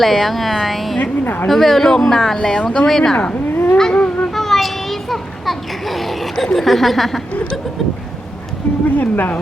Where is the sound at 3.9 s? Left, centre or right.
Left.